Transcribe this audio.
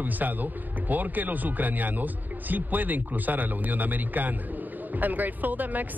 Porque los ucranianos sí pueden cruzar a la Unión Americana.